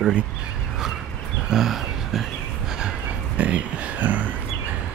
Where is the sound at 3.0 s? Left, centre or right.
Right.